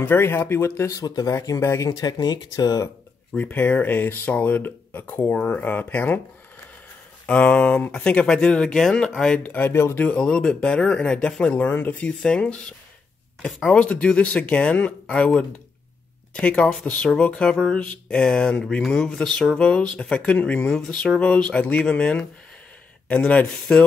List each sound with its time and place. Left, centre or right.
0.0 s speech: left
0.9 s speech: left
1.6 s speech: left
1.9 s speech: left
3.3 s speech: left
7.2 s speech: centre
9.4 s speech: left
9.7 s speech: left
9.9 s speech: centre
12.1 s speech: centre
23.4 s speech: centre